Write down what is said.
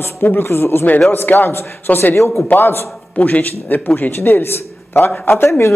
Públicos, os melhores cargos só seriam ocupados por gente deles, tá? Até mesmo.